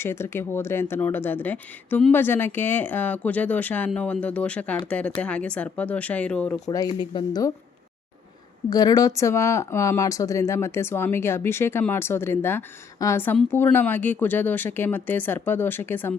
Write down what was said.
ಕ್ಷೇತ್ರಕ್ಕೆ ಹೋದರೆ ಅಂತ ನೋಡೋದಾದರೆ ತುಂಬ ಜನಕ್ಕೆ ಕುಜದೋಷ ಅನ್ನೋ ಒಂದು ದೋಷ ಕಾಡ್ತಾ ಇರುತ್ತೆ. ಹಾಗೆ ಸರ್ಪದೋಷ ಇರುವವರು ಕೂಡ ಇಲ್ಲಿಗೆ ಬಂದು ಗರುಡೋತ್ಸವ ಮಾಡಿಸೋದ್ರಿಂದ ಮತ್ತು ಸ್ವಾಮಿಗೆ ಅಭಿಷೇಕ ಮಾಡಿಸೋದ್ರಿಂದ ಸಂಪೂರ್ಣವಾಗಿ ಕುಜದೋಷಕ್ಕೆ ಮತ್ತು ಸರ್ಪದೋಷಕ್ಕೆ.